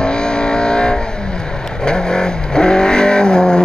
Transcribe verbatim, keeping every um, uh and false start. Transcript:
(no speech)